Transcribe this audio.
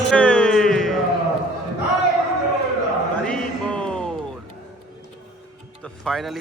হরি বল। তো ফাইনালি।